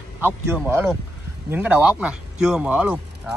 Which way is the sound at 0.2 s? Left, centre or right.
Centre.